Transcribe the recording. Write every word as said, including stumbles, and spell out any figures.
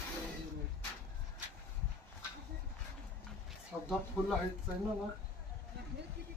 श्रद्धा फुल आहेत ना ना.